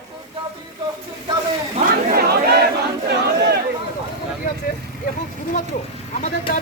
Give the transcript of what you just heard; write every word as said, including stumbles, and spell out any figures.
আছে এখন শুধুমাত্র আমাদের।